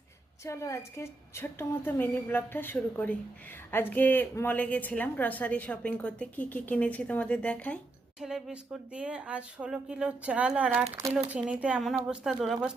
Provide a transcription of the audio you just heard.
চলো আজকে ছোট্ট মতো মিনি ব্লগটা শুরু করি। আজকে মলে গেছিলাম গ্রসারি শপিং করতে। কি কি কিনেছি তোমাদের দেখাই। ছেলে বিস্কুট দিয়ে আজ 16 কিলো চাল আর 8 কিলো চিনিতে এমন অবস্থা দুরবস্থা।